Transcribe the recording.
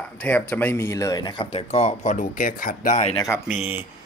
แทบจะไม่มีเลยนะครับ แต่ก็พอดูแก้ขัดได้นะครับ มี